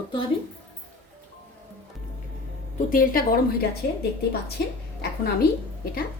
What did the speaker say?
করতে হবে। তো তেলটা গরম হয়ে গেছে, দেখতেই পাচ্ছেন। এখন আমি এটা